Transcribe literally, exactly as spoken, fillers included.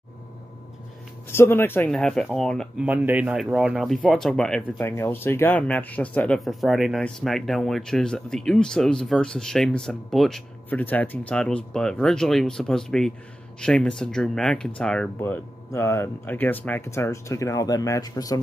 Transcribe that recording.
So the next thing that happened on Monday Night Raw, now before I talk about everything else, they got a match that's set up for Friday Night SmackDown, which is the Usos versus Sheamus and Butch for the tag team titles. But originally it was supposed to be Sheamus and Drew McIntyre, but uh, I guess McIntyre's taken out that match for some